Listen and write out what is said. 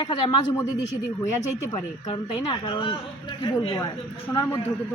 দেখা যায় মাঝে মধ্যে এদিক সেদিক হইয়া যাইতে পারে, কারণ তাই না, কারণ কি বলবো আর, সোনার মধ্যেও কিন্তু।